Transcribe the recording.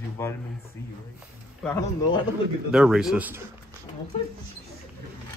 Vitamin C, right? I don't know. I don't look at They're racist. What?